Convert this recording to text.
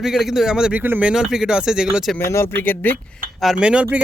Briquette কিন্তু আমাদের brick manual ব্রিকেটও আছে, যেগুলো হচ্ছে manual briquette brick. আর ম্যানুয়াল ব্রিকেট।